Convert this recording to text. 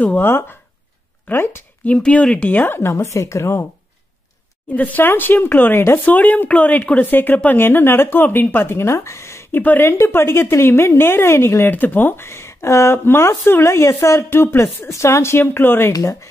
2வா, right, இம்பியூரிட்டியா நாம சேர்க்கிறோம். இந்த ஸ்ட்ரான்சியம் குளோரைடை சோடியம் குளோரைட் கூட சேர்க்கிறப்ப அங்கே என்ன நடக்கும் அப்படின்னு பார்த்தீங்கன்னா, இப்போ ரெண்டு படிகத்திலையுமே நேர அயனிகளை எடுத்துப்போம். மாசுவில் Sr2+ strontium குளோரைடில்.